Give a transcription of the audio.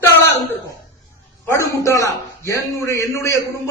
முட்டாளா இருந்திருக்கும், படு முட்டாளா. என்னுடைய குடும்ப.